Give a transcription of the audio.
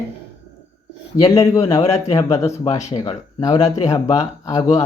ಎಲ್ಲರಿಗೂ ನವರಾತ್ರಿ ಹಬ್ಬದ ಶುಭಾಶಯಗಳು. ನವರಾತ್ರಿ ಹಬ್ಬ ಹಾಗೂ.